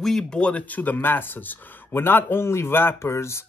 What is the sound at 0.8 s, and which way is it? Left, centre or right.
Speech, left.